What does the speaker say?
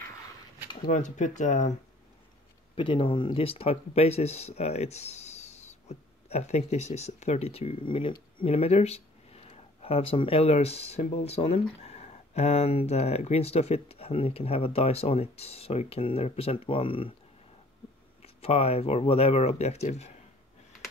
I'm going to put in on this type of basis. It's what I think this is 32 millimeters. Have some Eldar symbols on them, and green stuff it, and you can have a dice on it, so you can represent 1, 5 or whatever objective.